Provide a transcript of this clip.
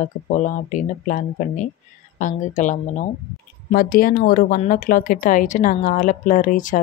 போகலாம் அப்படின்னு பிளான் பண்ணி அங்கே கிளம்புனோம். மத்தியானம் ஒரு 1 o'clock கிட்ட ஆகிட்டு நாங்கள் ஆலப்புழா ரீச்.